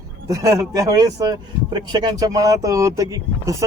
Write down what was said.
तर त्यावेळेस प्रेक्षकांच्या मनात होतं की कसं.